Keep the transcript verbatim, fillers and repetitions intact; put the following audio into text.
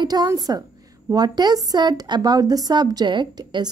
Answer. What is said about the subject is